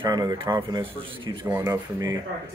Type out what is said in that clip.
Kind of the confidence just keeps going up for me.